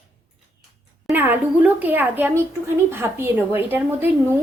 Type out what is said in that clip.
মানে আলুগুলোকে আগে আমি একটুখানি ভাপিয়ে নেবো। এটার মধ্যে নুন।